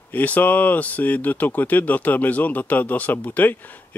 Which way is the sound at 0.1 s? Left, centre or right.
Left.